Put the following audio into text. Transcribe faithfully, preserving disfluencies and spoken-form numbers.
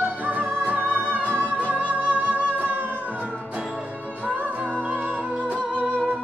(no speech)